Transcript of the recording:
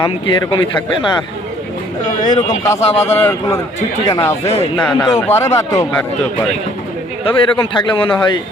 দাম কি এরকমই থাকবে না? এইরকম কাঁচা বাজারের কোনো ঠিক ঠিকানা আছে? না, না, না। পারে, বাড়তেও পারে। বাড়তেও পারে। তবে এরকম থাকলে মনে হয়।